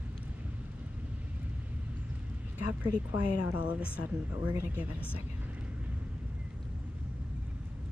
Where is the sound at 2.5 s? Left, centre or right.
Right.